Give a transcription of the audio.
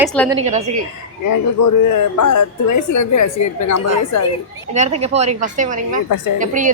வயசுல இருந்து நீங்க ரசிகை? எங்களுக்கு ஒரு 10 வயசுலேருந்து ரசிகர் இருப்பேங்க. 50 வயசு ஆகுது. இந்த இடத்துக்கு எப்போ வரீங்க? ஃபர்ஸ்ட் டைம் வரீங்களா? First time. எப்படி?